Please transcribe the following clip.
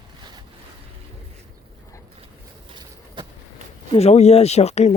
Zaub iab xyov qij.